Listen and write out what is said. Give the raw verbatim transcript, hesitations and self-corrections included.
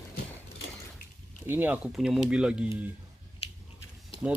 Ini aku punya mobil lagi.